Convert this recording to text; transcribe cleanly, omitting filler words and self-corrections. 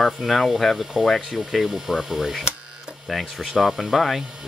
From now, we'll have the coaxial cable preparation. Thanks for stopping by.